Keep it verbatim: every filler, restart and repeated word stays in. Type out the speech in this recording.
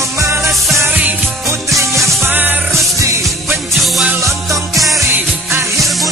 Malasari, putrinya Pak Rusdi, penjual lontong kari. Akhir.